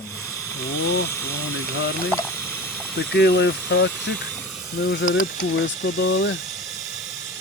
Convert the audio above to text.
О, вогник гарний. Такий лайфхакчик. Ми вже рибку вискладали.